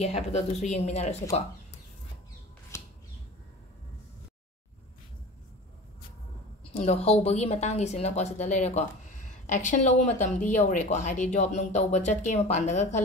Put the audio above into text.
ꯍꯥꯏꯕꯗꯣ ꯑꯗꯨꯁꯨ ꯌꯦꯡꯃꯤꯟꯅꯔꯁꯦꯀꯣ। ꯑꯗꯣ ꯍꯧꯕꯒꯤ ꯃꯇꯥꯡꯒꯤꯁꯤꯅꯀꯣ ꯁꯤꯗ ꯂꯩꯔꯦꯀꯣ। ꯑꯦꯛꯁꯟ ꯂꯧꯕ ꯃꯇꯝꯗꯤ ꯌꯧꯔꯦꯀꯣ, ꯍꯥꯏꯗꯤ ꯖꯣꯕ ꯅꯨꯡ ꯇꯧꯕ ꯆꯠꯀꯦ ꯃꯄꯥꯟꯗꯒ।